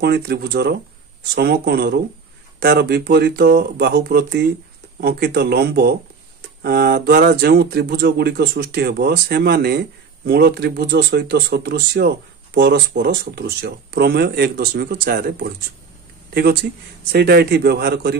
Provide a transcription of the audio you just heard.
ତ୍ରିଭୁଜର ସମକୋଣରୁ ତାର ବିପରୀତ ବାହୁ ପ୍ରତି ଅଙ୍କିତ ଲମ୍ବ ଦ୍ୱାରା ଯେଉଁ ତ୍ରିଭୁଜ ଗୁଡ଼ିକ ସୃଷ୍ଟି ହେବ, ସେମାନେ ମୂଳ ତ୍ରିଭୁଜ ସହିତ ସଦୃଶ୍ୟ, ପରସ୍ପର ସଦୃଶ୍ୟ। ପ୍ରମେୟ 1.4ରେ ପଢିଛୁ। ଠିକ ଅଛି, ସେଇଟା ଏଠି ବ୍ୟବହାର କରିବା।